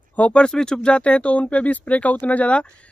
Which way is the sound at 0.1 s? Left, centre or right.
Left.